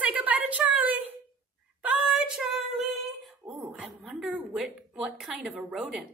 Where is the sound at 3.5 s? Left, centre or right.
Right.